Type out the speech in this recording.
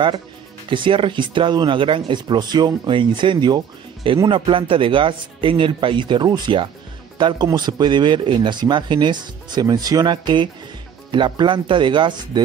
Que se ha registrado una gran explosión e incendio en una planta de gas en el país de Rusia. Tal como se puede ver en las imágenes, se menciona que la planta de gas de